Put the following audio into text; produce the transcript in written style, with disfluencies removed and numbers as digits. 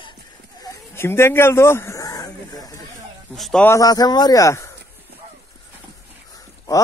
Kimden geldi o? Mustafa zaten var ya.